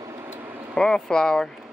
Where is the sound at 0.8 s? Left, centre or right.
Centre.